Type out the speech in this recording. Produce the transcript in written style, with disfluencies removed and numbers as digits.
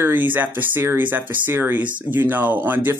Series after series after series, you know, on different